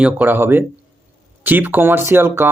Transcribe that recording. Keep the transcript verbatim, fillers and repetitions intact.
নিয়োগ করা হবে। Chief commercial.